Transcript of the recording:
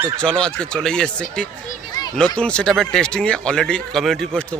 তো চলো, আজকে চলেই এসেছে একটি নতুন সেটআপের টেস্টিংয়ে। Already community post.